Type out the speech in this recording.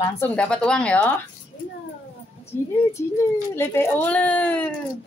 Langsung dapat uang ya. Cina, Cina, lepe ole.